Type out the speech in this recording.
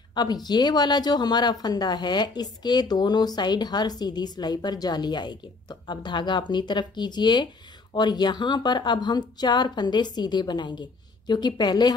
अब ये वाला जो हमारा फंदा है इसके दोनों साइड हर सीधी सिलाई पर जाली आएगी। तो अब धागा अपनी तरफ कीजिए और यहाँ पर अब हम 4 फंदे सीधे बनाएंगे, क्योंकि पहले।